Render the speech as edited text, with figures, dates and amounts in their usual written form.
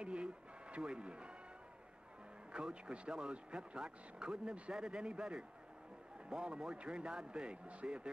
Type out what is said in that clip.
98-88. Coach Costello's pep talks couldn't have said it any better. Baltimore turned out big to see if their